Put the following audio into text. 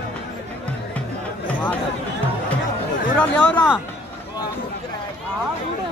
पूरा ले ना।